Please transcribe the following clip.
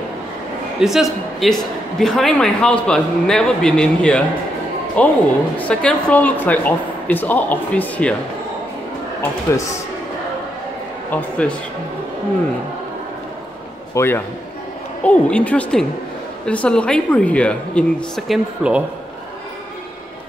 It's behind my house, but I've never been in here. Oh, second floor looks like it's all office here. Office. Office. Oh yeah. Oh, interesting. There's a library here in second floor.